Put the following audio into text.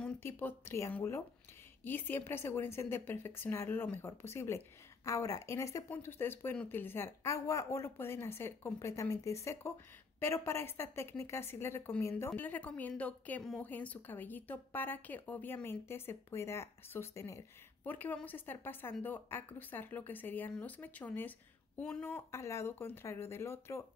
Un tipo triángulo y siempre asegúrense de perfeccionarlo lo mejor posible. Ahora, en este punto ustedes pueden utilizar agua o lo pueden hacer completamente seco, pero para esta técnica sí les recomiendo que mojen su cabellito para que obviamente se pueda sostener, porque vamos a estar pasando a cruzar lo que serían los mechones uno al lado contrario del otro.